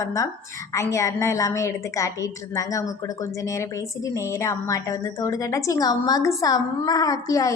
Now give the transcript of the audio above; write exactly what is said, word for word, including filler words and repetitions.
வந்தோம். அங்கே அண்ணா எல்லாமே எடுத்து காட்டிகிட்டு இருந்தாங்க. அவங்க கூட கொஞ்சம் நேரம் பேசிட்டு நேராக அம்மாட்ட வந்து தோடு கேட்டாச்சு. எங்கள் அம்மாவுக்கு செம்ம ஹாப்பி.